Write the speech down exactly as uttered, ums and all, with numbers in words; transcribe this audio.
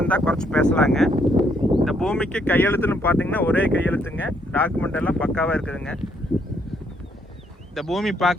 இருந்தால் குறைச்சி பேசலாங்க. இந்த பூமிக்கு கையெழுத்துன்னு பார்த்தீங்கன்னா ஒரே கையெழுத்துங்க. டாக்குமெண்ட் எல்லாம் பக்காவாக இருக்குதுங்க. இந்த பூமி பார்க்க.